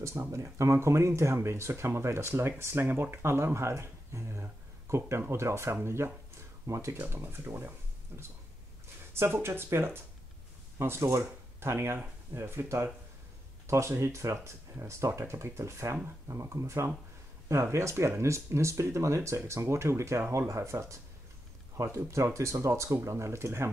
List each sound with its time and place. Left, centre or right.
0.0 s speech: right
6.7 s speech: right
7.0 s speech: right